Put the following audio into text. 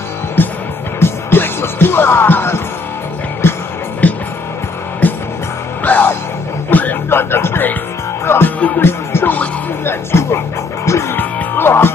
Jesus Christ! Bad written on the face of the so it's that you will be.